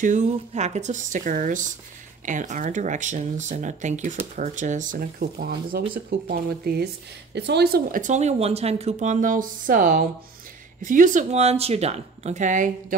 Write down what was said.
Two packets of stickers and our directions and a thank you for purchase and a coupon. There's always a coupon with these. It's only a one-time coupon though, so if you use it once, you're done, okay?